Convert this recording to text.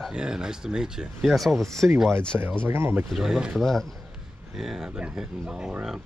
Yeah, nice to meet you. Yeah, I saw the citywide sale. I was like, I'm gonna make the drive up for that. Yeah, I've been hitting all around.